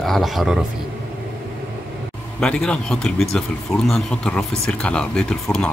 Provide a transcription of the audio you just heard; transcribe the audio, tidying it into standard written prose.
أعلى حرارة فيه. بعد كده هنحط البيتزا في الفرن. هنحط الرف السلك على أرضية الفرن.